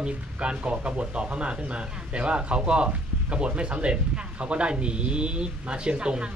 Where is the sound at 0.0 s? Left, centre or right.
Right.